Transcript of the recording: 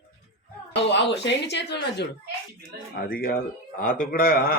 ఆగు, ఆగు, షైని చేతులు ఉన్నది చూడు. అది కాదు, ఆ తుకుడా.